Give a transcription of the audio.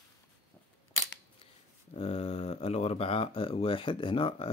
Alors 4 1 هنا.